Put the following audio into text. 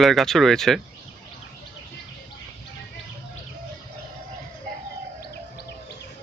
গাছও রয়েছে।